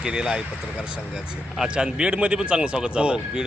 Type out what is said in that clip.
केलेलं आहे पत्रकार संघाचं. अच्छा, आणि बीडमध्ये पण चांगलं स्वागत झालं. हो, बीड.